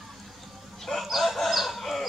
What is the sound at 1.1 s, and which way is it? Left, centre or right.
Chicken, centre.